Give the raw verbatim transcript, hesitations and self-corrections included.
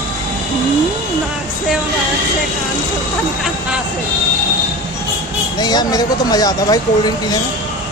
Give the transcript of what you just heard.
नाक से और आँख से, कान से, कहाँ से। नहीं यार, मेरे को तो मज़ा आता है भाई कोल्ड ड्रिंक पीने में।